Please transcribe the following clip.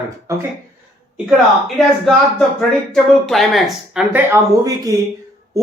Okay, ఇక్కడ it has got the predictable climax అంటే ఆ మూవీకి.